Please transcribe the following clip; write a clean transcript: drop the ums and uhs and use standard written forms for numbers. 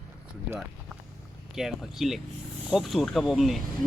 สุดยอด แกงผักขี้เหล็ก ครบสูตรครับผมนี่